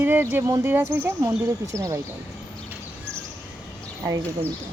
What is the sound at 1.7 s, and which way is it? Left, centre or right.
Speech, right.